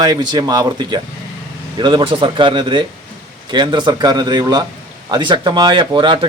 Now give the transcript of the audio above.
വിജയം ആവർത്തിക്കാൻ ഇടതുപക്ഷ സർക്കാരിനെതിരെ, കേന്ദ്ര സർക്കാരിനെതിരെയുള്ള അതിശക്തമായ പോരാട്ട.